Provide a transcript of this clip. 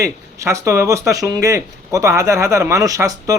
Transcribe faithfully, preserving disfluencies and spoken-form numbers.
স্বাস্থ্য ব্যবস্থার সঙ্গে কত হাজার হাজার মানুষ স্বাস্থ্য।